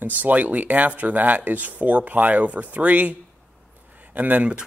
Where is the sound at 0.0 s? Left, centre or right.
Right.